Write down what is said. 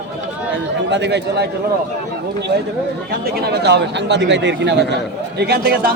সাংবাদিক ভাই চলাই চলো, গরু ভাই এখান থেকে কেনা বেচা হবে, সাংবাদিক ভাইদের কিনা বেচা এখান থেকে দাম।